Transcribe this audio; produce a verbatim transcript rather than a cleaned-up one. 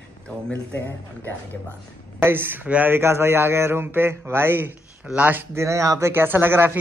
तो मिलते हैं उनके आने के बाद। गाइस विकास भाई आ गए रूम पे। भाई लास्ट दिन है यहाँ पे, कैसा लग रहा है?